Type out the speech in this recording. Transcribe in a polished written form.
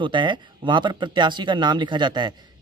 होता है वहाँ पर प्रत्याशी का नाम लिखा जाता है।